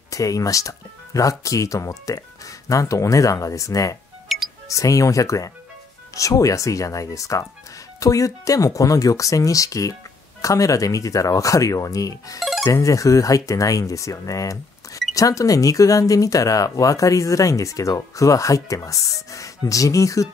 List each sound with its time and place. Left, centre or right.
0.1 s speech: left
4.3 s music: centre
4.6 s speech: left